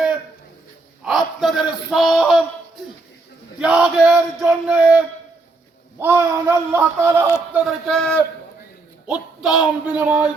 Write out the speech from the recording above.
আপনাদের শ্রম ত্যাগের জন্য মহান আল্লাহ তাআলা আপনাদেরকে উত্তম বিনিময়।